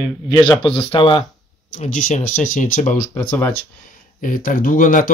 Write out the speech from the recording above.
Wieża pozostała. Dzisiaj na szczęście nie trzeba już pracować tak długo na to.